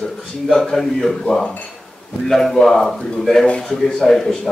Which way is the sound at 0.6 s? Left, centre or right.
Centre.